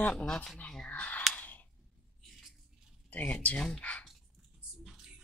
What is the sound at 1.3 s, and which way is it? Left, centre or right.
Sigh, left.